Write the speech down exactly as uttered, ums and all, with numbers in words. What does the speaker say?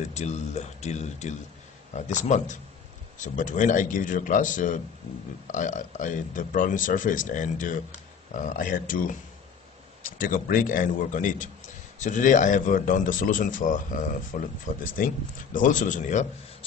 Till till till uh, this month. So, but when I gave it a class, uh, I, I, I the problem surfaced, and uh, uh, I had to take a break and work on it. So today I have uh, done the solution for, uh, for, for this thing, the whole solution here.